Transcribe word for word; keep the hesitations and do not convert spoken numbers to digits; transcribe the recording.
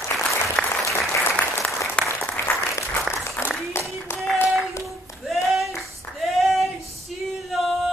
Cine iubește și